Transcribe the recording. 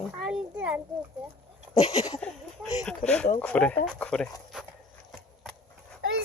안 돼, 안 돼. 그래, 넌 쿨해, 쿨해.